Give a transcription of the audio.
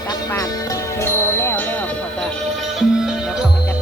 ตักบาตรเทโวแล้วแล้ว เดี๋ยวเขาก็จะ